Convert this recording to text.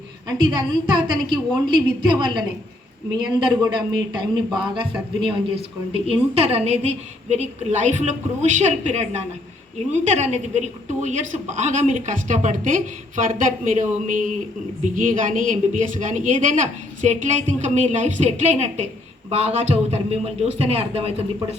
అంటే ఇదంతా అతనికి ఓన్లీ విద్య వల్లనే. మీ అందరు కూడా మీ టైంని బాగా సద్వినియోగం చేసుకోండి. ఇంటర్ అనేది వెరీ లైఫ్లో క్రూషియల్ పీరియడ్ నాన్న. ఇంటర్ అనేది వెరీ 2 ఇయర్స్ బాగా మీరు కష్టపడితే ఫర్దర్ మీరు మీ బిఈ కానీ ఎంబీబీఎస్ కానీ ఏదైనా సెటిల్ అయితే ఇంకా మీ లైఫ్ సెటిల్ అయినట్టే. బాగా చదువుతారు. మిమ్మల్ని చూస్తేనే అర్థమవుతుంది. ఇప్పుడు.